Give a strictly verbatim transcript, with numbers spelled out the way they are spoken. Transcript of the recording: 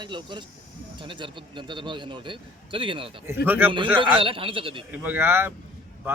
लवकरच ठाणे जनता जनता दरबार घेणार होते, कधी घेणार आता? बघा, मुंबईचं झाला, ठाण्याचं कधी? हे बघा.